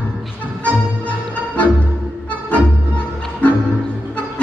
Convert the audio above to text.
(no speech)